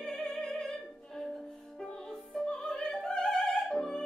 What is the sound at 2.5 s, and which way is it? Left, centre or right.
Music, centre.